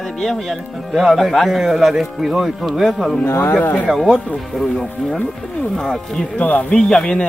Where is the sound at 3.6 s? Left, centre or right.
Left.